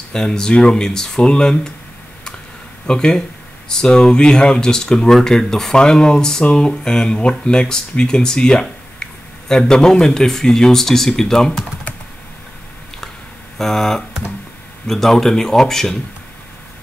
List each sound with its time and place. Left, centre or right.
0.1 s speech: centre
2.9 s speech: centre
13.6 s speech: centre